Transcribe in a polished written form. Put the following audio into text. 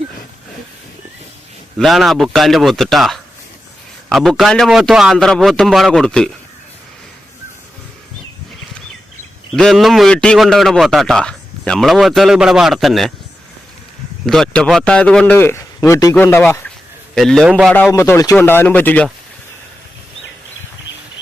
ഇതാണ് അബുക്കാന്റെ പോത്തിട്ടാ. അബുക്കാന്റെ പോത്തും ആന്ധ്ര പോത്തും പാടെ കൊടുത്ത്. ഇതെന്നും വീട്ടിൽ കൊണ്ടുപോകണ പോത്താട്ടാ. നമ്മളെ പോത്തുകൾ ഇവിടെ പാടത്തന്നെ. ഇത് ഒറ്റ പോത്തായത് കൊണ്ട് വീട്ടിൽ കൊണ്ടുപോവാ. എല്ലാം പാടാവുമ്പോ തൊളിച്ചു കൊണ്ടുപോകാനും പറ്റില്ല.